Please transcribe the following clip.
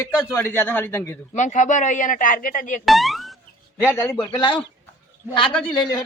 એક જ સોડી જ્યાં ખાલી તને કીધું. મને ખબર હોય, એનો ટાર્ગેટ જ એક. લે જલ્દી બોલ પેલા આવ્યો, આગળથી લઈ લે.